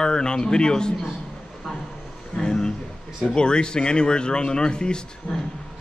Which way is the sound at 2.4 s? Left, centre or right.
Left.